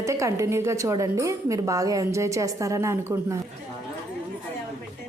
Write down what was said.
అయితే కంటిన్యూగా చూడండి, మీరు బాగా ఎంజాయ్ చేస్తారని అనుకుంటున్నాను.